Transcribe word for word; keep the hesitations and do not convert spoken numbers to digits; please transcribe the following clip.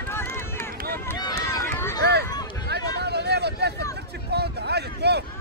Ej, ajmo malo levo, desno, trči pa onda, ajde, to!